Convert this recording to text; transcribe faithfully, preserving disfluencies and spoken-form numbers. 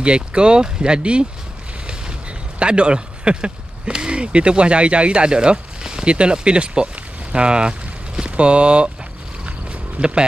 Tiga ekor jadi tak ada dah. Kita puas cari-cari tak ada dah. Kita nak pindah spot. Ha, spot depan.